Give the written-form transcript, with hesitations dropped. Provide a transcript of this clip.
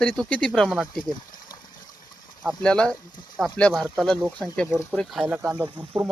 तरी तो किती प्रमाणात टिकेल? आपल्याला आपल्या भारताला लोकसंख्या भरपूर आहे, खायला कांदा भरपूर.